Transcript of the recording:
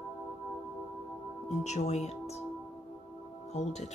Enjoy it. Hold it.